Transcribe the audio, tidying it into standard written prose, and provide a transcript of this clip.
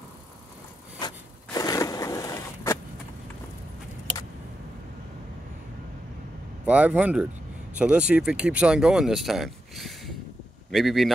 500. So let's see if it keeps on going this time. Maybe be